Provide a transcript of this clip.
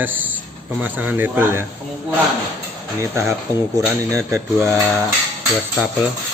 Pemasangan label ya. Pengukuran. Ini tahap pengukuran, ini ada dua stapel.